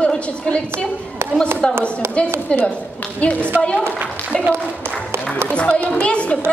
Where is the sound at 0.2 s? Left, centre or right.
Left.